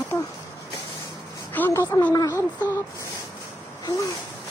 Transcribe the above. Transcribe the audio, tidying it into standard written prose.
Ito. Ayan guys, oh, may mga headset. Ayan.